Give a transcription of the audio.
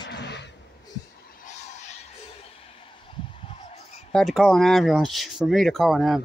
Had to call an ambulance, for me to call an ambulance.